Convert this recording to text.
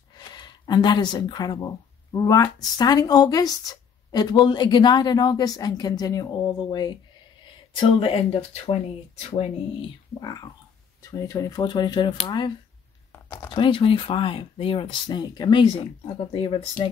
And that is incredible. Right, starting August, it will ignite in August and continue all the way till the end of 2020. Wow. 2024, 2025. 2025, the year of the snake. Amazing. I got the year of the snake.